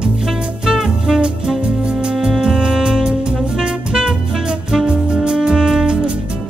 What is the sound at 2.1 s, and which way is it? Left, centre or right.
Music, centre.